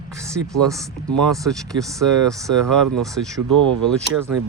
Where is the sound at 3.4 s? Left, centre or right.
Right.